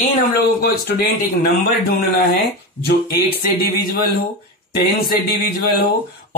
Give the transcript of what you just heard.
हम लोगों को स्टूडेंट एक नंबर ढूंढना है जो 8 से डिविजिबल हो, 10 से डिविजिबल हो।